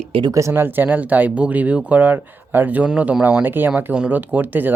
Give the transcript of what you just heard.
Educational channel, তাই বুক review করার জন্য তোমরা অনেকেই আমাকে অনুরোধ করতে যে।